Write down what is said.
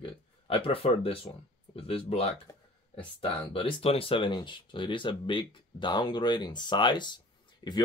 Good. I prefer this one with this black stand, but it's 27 inch, so it is a big downgrade in size. If you